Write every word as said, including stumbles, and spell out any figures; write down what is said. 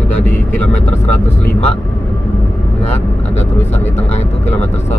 Sudah di kilometer seratus lima. Ingat, ada tulisan di tengah itu kilometer.